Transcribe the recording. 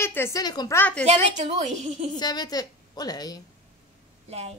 Se le comprate, Se avete lui. Se avete o lei. Lei.